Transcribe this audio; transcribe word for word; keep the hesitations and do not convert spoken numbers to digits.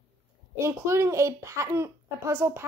including a patent, a puzzle patent.